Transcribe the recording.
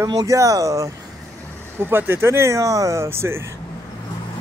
Mon gars, faut pas t'étonner, hein, c'est...